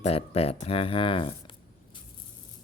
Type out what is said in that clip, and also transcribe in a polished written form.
8855